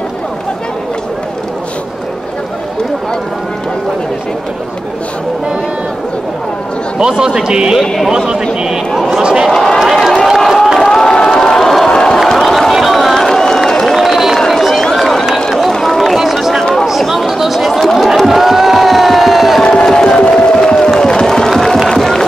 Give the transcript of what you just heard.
放送席、放送席、そして今日のヒーローは好リリーフでチームの勝利に大きく貢献しました島本投手です。